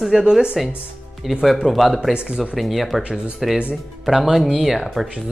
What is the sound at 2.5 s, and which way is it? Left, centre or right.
Speech, centre.